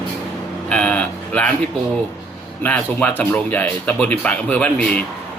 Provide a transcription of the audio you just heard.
ร้านพี่ปูหน้าซุ้มวัดสำโรงใหญ่ตำบลหินปากอำเภอบ้านหมี่